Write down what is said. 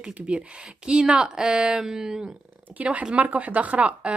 كبير. كاينه واحد الماركة واحدة أخرى.